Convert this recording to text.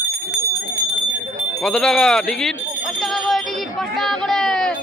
কত টাকা টিকিট? 5 টাকা করে টিকিট, 5 টাকা করে।